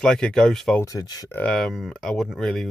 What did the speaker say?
Like a ghost voltage. I wouldn't really